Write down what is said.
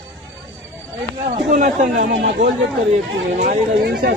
వస్తాం అమ్మ, మా గోల్ చెప్తారు చెప్తుంది మా ఇక్కడ చూసి.